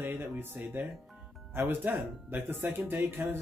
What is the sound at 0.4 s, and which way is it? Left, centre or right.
Speech, right.